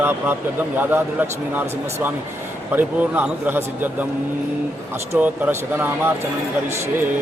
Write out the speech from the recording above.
ప్రాప్త్యర్థం యాదాద్రి లక్ష్మీ నరసింహస్వామి పరిపూర్ణ అనుగ్రహ సిద్ధ్యర్థం అష్టోత్తర శతనామార్చనం కరిష్యే.